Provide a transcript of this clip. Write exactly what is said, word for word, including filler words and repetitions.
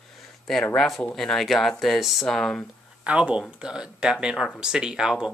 They had a raffle, and I got this um, album, the Batman Arkham City album.